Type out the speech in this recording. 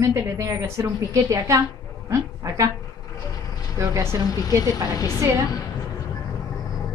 Le tenga que hacer un piquete acá, ¿eh? Acá tengo que hacer un piquete para que ceda.